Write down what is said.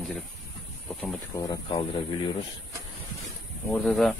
İndirip otomatik olarak kaldırabiliyoruz. Orada da.